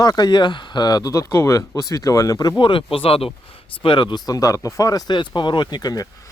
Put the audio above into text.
Є, додаткові освітлювальні прибори позаду, спереду стандартно фари стоять з поворотниками.